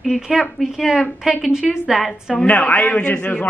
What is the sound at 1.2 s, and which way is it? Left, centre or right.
Speech, centre.